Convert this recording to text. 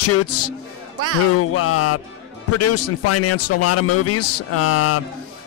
Schutz, who produced and financed a lot of movies.